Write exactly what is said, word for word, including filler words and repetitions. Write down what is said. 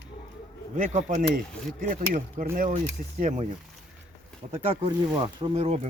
Викопаний з відкритою корневою системою. Отака корнева. Що ми робимо?